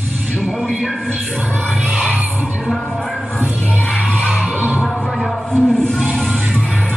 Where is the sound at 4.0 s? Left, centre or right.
Left.